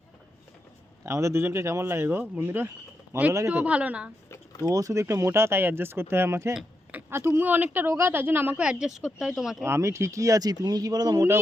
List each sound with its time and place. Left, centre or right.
1.0 s speech: right
3.1 s speech: right
3.5 s a woman's voice: centre
4.6 s speech: right
6.9 s a sound: right
7.3 s a woman's voice: right
8.6 s speech: centre
9.6 s speech: right